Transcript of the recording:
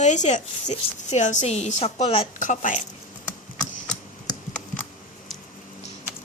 ฮ้ยเสียวสีช็อกโกแลตเข้าไปอะ